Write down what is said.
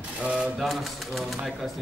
Danas najkasnije.